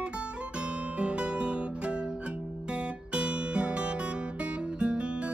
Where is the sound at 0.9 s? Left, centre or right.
Right.